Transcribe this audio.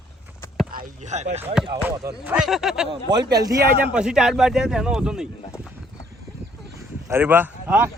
બોલ પહેલથી આવી જાય, પછી ટાયર બહાર જાય, તેનો વાંધો નહીં. અરે બા. હા.